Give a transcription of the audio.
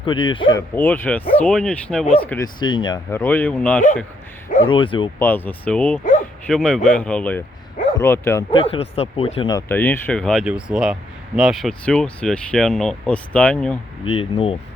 Скоріше, Боже, сонячне воскресіння героїв наших, друзів УПА ЗСУ, що ми виграли проти Антихриста Путіна та інших гадів зла нашу цю священну останню війну.